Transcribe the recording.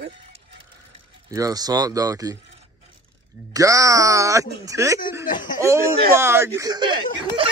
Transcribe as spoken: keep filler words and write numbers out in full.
You got a swamp donkey. God. Oh my God.